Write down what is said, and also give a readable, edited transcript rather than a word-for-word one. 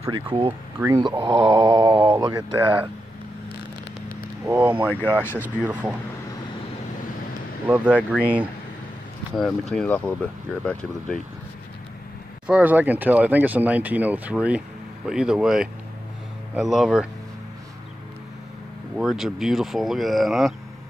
Pretty cool. Green. Oh, look at that. Oh my gosh, that's beautiful. Love that green. All right, let me clean it off a little bit. Be right back to you with the date. As far as I can tell, I think it's a 1903, but either way, I love her. Words are beautiful. Look at that, huh?